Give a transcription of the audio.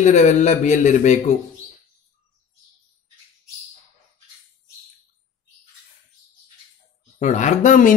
ಇರೋವೆಲ್ಲ BL ಇರಬೇಕು. ನೋಡಿ, ಅರ್ಧ.